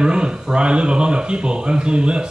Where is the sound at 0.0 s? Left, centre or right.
Right.